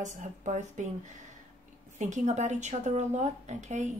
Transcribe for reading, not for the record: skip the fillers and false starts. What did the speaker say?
Have both been thinking about each other a lot, okay?